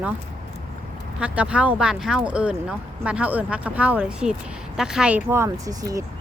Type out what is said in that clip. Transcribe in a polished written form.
เนาะ ผักกะเพราบ้านเฮาเอิ้นเนาะ บ้านเฮาเอิ้นผักกะเพรา เลยฉีดตะไคร้พร้อม สิฉีด